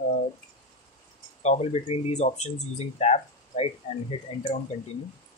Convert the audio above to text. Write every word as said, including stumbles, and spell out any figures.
uh, toggle between these options using tab, right, and hit enter on continue.